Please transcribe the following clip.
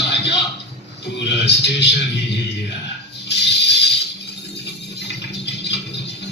पूरा स्टेशन ही हिल गया।